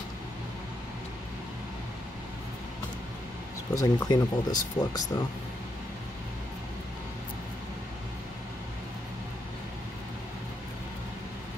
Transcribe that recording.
Suppose I can clean up all this flux though.